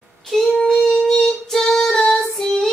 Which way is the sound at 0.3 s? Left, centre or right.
Centre.